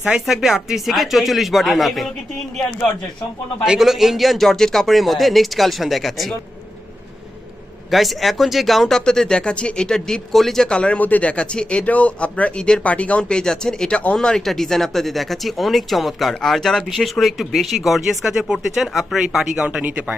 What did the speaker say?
Size থাকবে 38 থেকে 44 বডির মাপে। এগুলো কিন্তু ইন্ডিয়ান জর্জেট, সম্পূর্ণ বাইরে। এগুলো ইন্ডিয়ান জর্জেট কাপড়ের মধ্যে। নেক্সট কালেকশন দেখাচ্ছি। গাইস, এখন যে গাউনটা আপনাদের দেখাচ্ছি এটা ডিপ কলিজা কালারের মধ্যে দেখাচ্ছি। এটাও আপনারা ঈদের পার্টি গাউন পেয়ে যাচ্ছেন। এটা অন্য আরেকটা ডিজাইন আপনাদের দেখাচ্ছি, অনেক চমৎকার। আর যারা বিশেষ করে একটু বেশি গর্জিয়াস কাজে পড়তে চান, আপনারা এই পার্টি গাউনটা নিতে পারেন।